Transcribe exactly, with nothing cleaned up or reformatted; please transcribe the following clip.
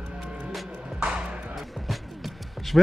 Schwer.